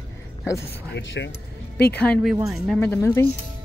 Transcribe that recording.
Or this one. Which show? Be Kind Rewind. Remember the movie?